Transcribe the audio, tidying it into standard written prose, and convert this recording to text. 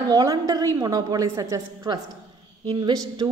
Voluntary monopoly such as trust, in which two